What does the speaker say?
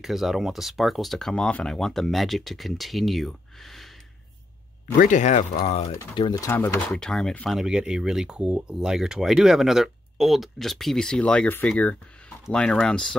Because I don't want the sparkles to come off and I want the magic to continue. Great to have during the time of his retirement. Finally, we get a really cool Liger toy. I do have another old just PVC Liger figure lying around.